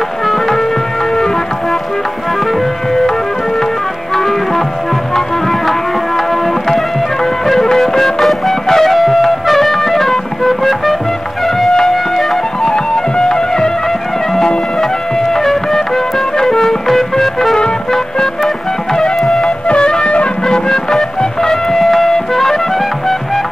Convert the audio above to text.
(no speech)